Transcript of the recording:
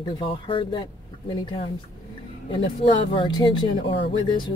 We've all heard that many times. Enough love or attention or with this or